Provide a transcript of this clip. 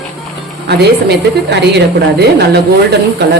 அதே சமயத்துக்கு கறியிடக்கூடாது. நல்ல கோல்டன் கலர்.